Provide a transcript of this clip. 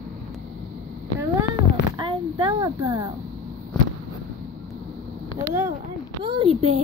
Hello, I'm Bellabel. Hello, I'm Booty Baby.